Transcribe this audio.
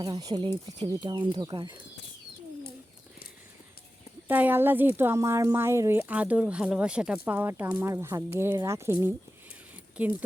আসলে এই পৃথিবীটা অন্ধকার। তাই আল্লাহ যেহেতু আমার মায়ের ওই আদর ভালোবাসাটা পাওয়াটা আমার ভাগ্যে রাখেনি, কিন্তু।